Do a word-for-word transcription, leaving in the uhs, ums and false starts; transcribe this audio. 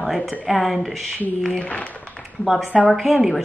And she loves sour candy, which